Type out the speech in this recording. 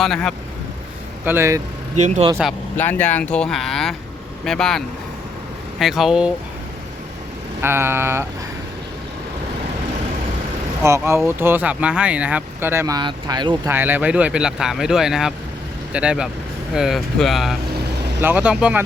นะครับ ก็เลยยืมโทรศัพท์ร้านยางโทรหาแม่บ้าน ให้เขา ออกเอาโทรศัพท์มาให้นะครับ ก็ได้มาถ่ายรูปถ่ายอะไรไว้ด้วยเป็นหลักฐานไว้ด้วยนะครับ จะได้แบบเผื่อ เราก็ต้องป้องกัน